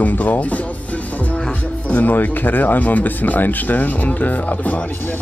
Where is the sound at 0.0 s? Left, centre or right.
Left.